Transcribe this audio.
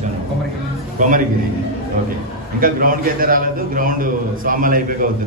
Komaragiri. Okay, ఇంకా గ్రౌండ్కి అయితే రాలేదు, గ్రౌండ్ సోమాలు అయిపోయాక అవుతుంది.